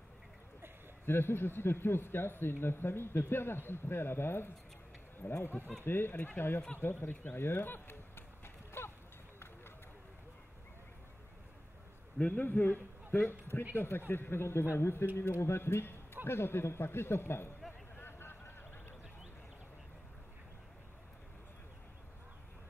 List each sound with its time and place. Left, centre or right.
1.0 s speech: left
5.6 s speech: right
5.9 s speech: left
8.8 s a sound: left
12.2 s a man's voice: left
18.0 s a sound: left